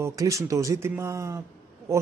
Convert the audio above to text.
κλείσουν το ζήτημα.